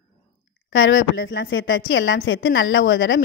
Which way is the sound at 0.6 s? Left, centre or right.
Left.